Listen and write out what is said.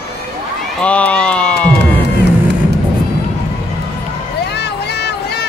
Ah. Wala, wala, wala.